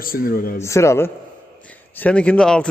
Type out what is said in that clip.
Sinir var abi. Sıralı. Seninkinde 6.